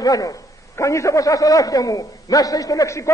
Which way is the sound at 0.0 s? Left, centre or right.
Left.